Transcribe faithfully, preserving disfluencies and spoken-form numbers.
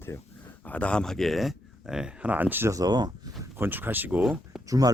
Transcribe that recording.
아담하게 예, 하나 앉히셔서 건축하시고 주말.